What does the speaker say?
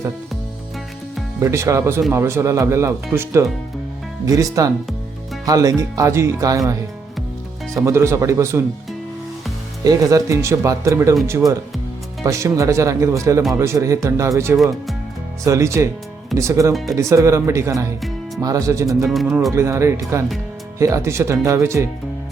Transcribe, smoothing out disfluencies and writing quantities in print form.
British काळापासून महाबळेश्वरला लाभलेला उत्कृष्ट गिरिस्थान हा लैंगिक आजही कायम आहे. समुद्रसपाटीपासून 1372 मीटर उंचीवर पश्चिम घाटाच्या रांगेत वसलेलं महाबळेश्वर हे थंड हवेचे व सहलीचे निसर्गरम्य ठिकाण आहे. महाराष्ट्राचे नंदनवन म्हणून ओळखले जाणारे ठिकाण हे अतिशय थंड हवेचे.